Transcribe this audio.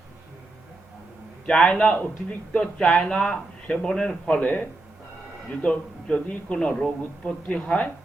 China, অতিরিক্ত China সেবনের ফলে যদি কোনো রোগ উৎপত্তি হয়।